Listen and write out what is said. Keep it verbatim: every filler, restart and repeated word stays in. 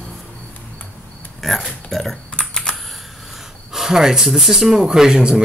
Yeah, better. Alright, so the system of equations I'm